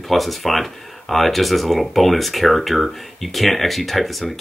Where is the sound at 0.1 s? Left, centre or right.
Centre.